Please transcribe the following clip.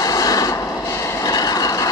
(no speech)